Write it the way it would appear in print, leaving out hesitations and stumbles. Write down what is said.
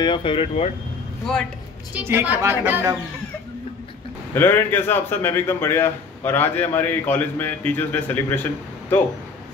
Your favourite word? What? Hello everyone, कैसा आप सब? मैं भी एकदम बढ़िया। और आज है हमारे कॉलेज में teachers day celebration, तो।